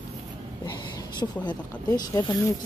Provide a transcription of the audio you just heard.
شوفوا هذا قديش، هذا.